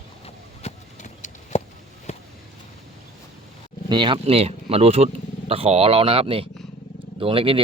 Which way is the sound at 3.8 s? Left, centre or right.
Centre.